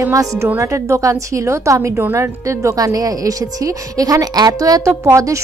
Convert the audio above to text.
Famous ডোনাটের দোকান ছিল, তো আমি ডোনাটের দোকানে এসেছি। এখানে এত এত পদের।